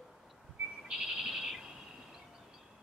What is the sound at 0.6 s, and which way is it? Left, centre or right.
Owl, centre.